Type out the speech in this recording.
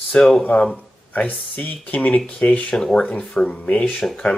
So I see communication or information coming.